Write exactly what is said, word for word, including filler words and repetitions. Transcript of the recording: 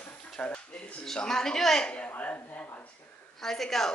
Try that. Show them how to do it. How does it go?